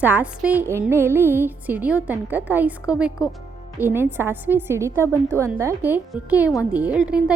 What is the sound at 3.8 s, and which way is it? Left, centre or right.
A woman's voice, centre.